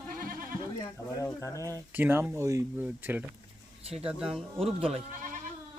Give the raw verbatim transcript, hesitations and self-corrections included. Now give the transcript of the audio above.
কি নাম ওই আহ, ছেলেটা? ছেলেটার নাম অরূপ দলাই।